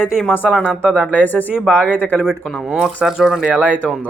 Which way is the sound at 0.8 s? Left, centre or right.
Centre.